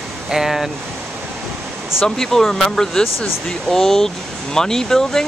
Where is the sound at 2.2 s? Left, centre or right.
Centre.